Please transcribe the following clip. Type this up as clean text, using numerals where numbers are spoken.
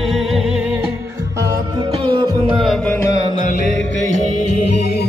आपको अपना बना न ले कहीं।